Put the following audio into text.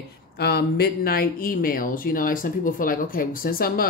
Midnight emails, you know, like some people feel like, okay, well, since I'm up,